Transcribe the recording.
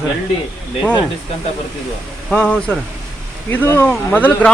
LD laser disc ಅಂತ ಬರ್ತಿದ್ವು. ಹಾಂ ಹಾಂ ಸರ್, ಇದು ಮೊದಲು.